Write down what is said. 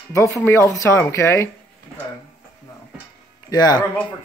Vote for me all the time, okay? Okay. No. Yeah. Everyone vote for.